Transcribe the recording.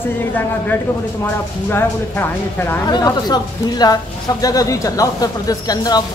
से एक जगह बैठ के बोले तुम्हारा पूरा है, बोले फिर आएंगे, फिर आएंगे। अरे वो तो सब ढीला, सब जगह जो चल रहा है उत्तर प्रदेश के अंदर। अब।